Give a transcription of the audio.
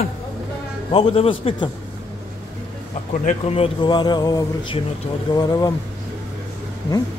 Mogu da vas pitam? Ako nekome odgovara ova vrućina, to odgovara vam. Hm?